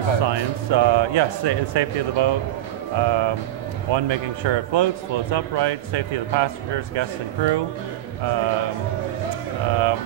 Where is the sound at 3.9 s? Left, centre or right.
Right.